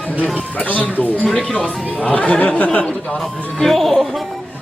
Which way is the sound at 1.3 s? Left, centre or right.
Centre.